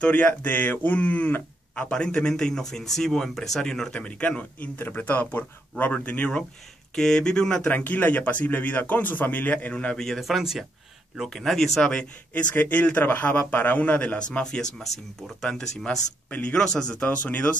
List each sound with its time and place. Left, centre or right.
0.0 s a man's voice: left
1.9 s speech: centre
3.9 s a man's voice: left
5.9 s a man's voice: left
7.0 s speech: centre
7.7 s speech: left
9.9 s speech: centre
10.2 s speech: centre
11.2 s speech: centre
11.8 s a man's voice: left
16.3 s speech: left
16.5 s speech: centre
17.0 s a man's voice: left